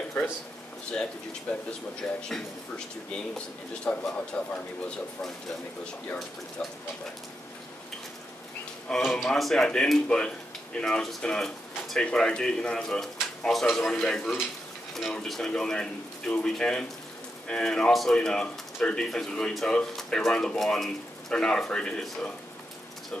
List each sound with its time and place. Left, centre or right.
1.5 s speech: centre
2.0 s speech: centre
8.9 s speech: centre